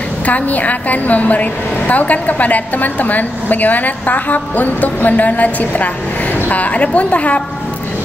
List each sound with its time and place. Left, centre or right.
0.2 s a woman's voice: left